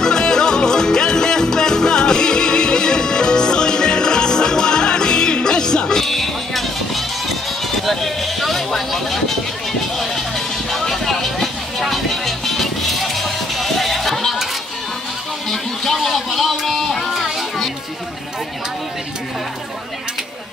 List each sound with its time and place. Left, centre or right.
0.0 s music: centre
6.0 s music: centre
7.8 s a sound: centre
10.7 s music: centre
15.5 s music: centre
16.3 s a sound: centre
17.1 s music: centre